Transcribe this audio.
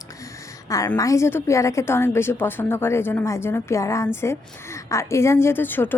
আর মাহি যেহেতু পেয়ারা খেতে অনেক বেশি পছন্দ করে, এই জন্য মাহির জন্য পেয়ারা আনছে। আর ইজান যেহেতু ছোটো,